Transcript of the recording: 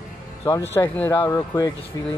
So I'm just checking it out real quick, just feeling.